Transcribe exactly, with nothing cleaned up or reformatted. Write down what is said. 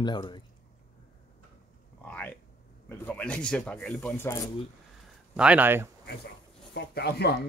Laver du ikke. Nej, men vi kommer heller ikke til at pakke alle bonsaierne ud. Nej, nej. Altså, fuck, der er mange.